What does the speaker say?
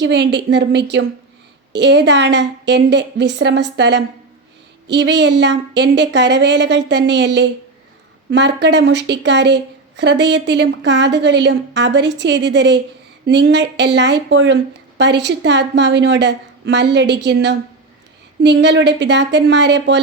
വേണ്ടി നിർമ്മിക്കും? ഏതാണ് എന്റെ വിശ്രമസ്ഥലം? ഇവയെല്ലാം എന്റെ കരവേലകൾ തന്നെയല്ലേ? മർക്കടമുഷ്ടിക്കാരെ, ഹൃദയത്തിലും കാതുകളിലും അപരിച്ഛേദിതരെ, നിങ്ങൾ എല്ലായ്പ്പോഴും പരിശുദ്ധാത്മാവിനോട് മല്ലടിക്കുന്നു. നിങ്ങളുടെ പിതാക്കന്മാരെ പോലെ.